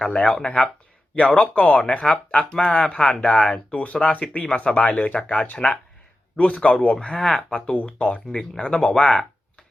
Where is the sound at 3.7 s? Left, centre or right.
Left.